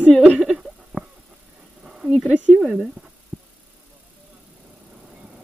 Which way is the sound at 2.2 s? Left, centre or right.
Right.